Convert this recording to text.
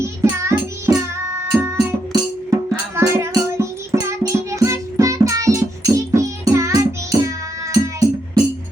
যাবি আয়। আমার হরিচাঁদের হাসপাতালে কে কে যাবি আয়।